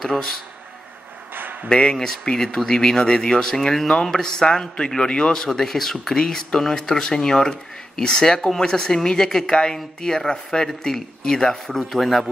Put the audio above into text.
Ven, Espíritu Divino de Dios, en el nombre santo y glorioso de Jesucristo nuestro Señor, y sea como esa semilla que cae en tierra fértil y da fruto en abundancia.